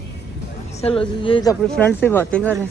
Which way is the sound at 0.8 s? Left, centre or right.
Centre.